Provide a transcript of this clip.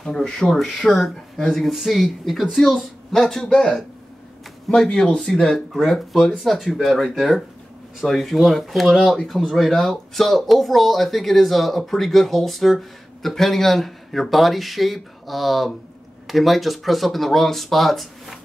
Under a shorter shirt, as you can see, it conceals not too bad. You might be able to see that grip, but it's not too bad right there. So if you want to pull it out, it comes right out. So overall, I think it is a pretty good holster. Depending on your body shape, it might just press up in the wrong spots.